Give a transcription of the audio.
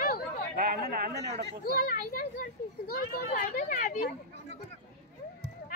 हान्दैन हान्दैन एउटा post. Goal होइन, goal goal होइन।